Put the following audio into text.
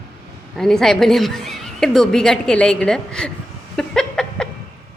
आणि साहेबांनी धोबी घाट केला इकडं.